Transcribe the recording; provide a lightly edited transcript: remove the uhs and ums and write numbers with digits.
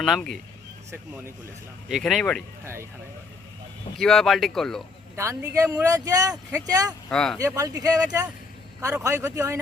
নাম কি? শেখ মনিকুল ইসলাম। এখানেই বাড়ি? হ্যাঁ, এখানে বাড়ি। কিভাবে পাল্টি করলো? ডান দিকে মুড়েছে, খেচে। হ্যাঁ। যে পাল্টি খেয়ে গেছে, কারো ক্ষয়ক্ষতি হয় না।